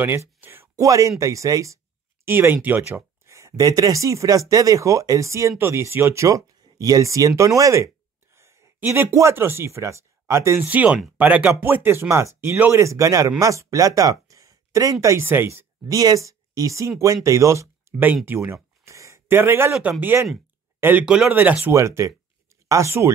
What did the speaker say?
46 y 28. De tres cifras te dejo el 118 y el 109. Y de cuatro cifras, atención, para que apuestes más y logres ganar más plata, 36, 10 y 52, 21. Te regalo también el color de la suerte, azul.